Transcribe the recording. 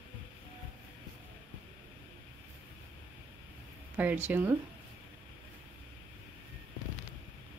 పైడి చెంగు.